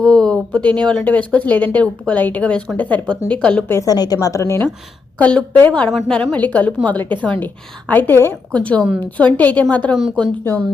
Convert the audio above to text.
ఉప్పు తినేవాళ్ళంటే వేసుకోవచ్చు, లేదంటే ఉప్పు లైట్గా వేసుకుంటే సరిపోతుంది. కల్లుప్పు వేసాను అయితే మాత్రం నేను కల్లుప్పే వాడమంటున్నారు, మళ్ళీ కల్లుప్పు మొదలెట్టేసామండి. అయితే కొంచెం సొంటి అయితే మాత్రం కొంచెం